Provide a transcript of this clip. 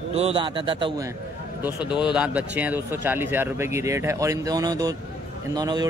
दो दो दांत हैं, दाता हुए हैं दोस्तों, दो दो दांत बच्चे हैं दोस्तों। 40,000 रुपये की रेट है। और इन दोनों जो।